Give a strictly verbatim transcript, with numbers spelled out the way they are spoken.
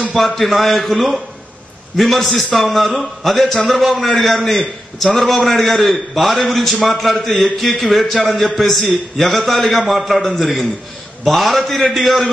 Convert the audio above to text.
Party నాయకులు విమర్శిస్తా ఉన్నారు. అదే చంద్రబాబు నాయుడు గారిని, చంద్రబాబు నాయుడు గారి భార్య గురించి మాట్లాడితే ఎక్కి ఎక్కి వేడ్చాడని చెప్పేసి ఎగతాళిగా మాట్లాడడం జరిగింది. భారతిరెడ్డి గారి.